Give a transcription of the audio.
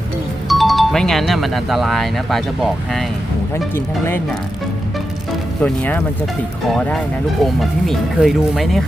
ไม่งั้นน่ะมันอันตรายนะป้าจะบอกให้โหทั้งกินทั้งเล่นน่ะ ตัวเนี้ยมันจะติดคอได้นะลูกอมอ่ะพี่หมิงเคยดูไหมเนี่ย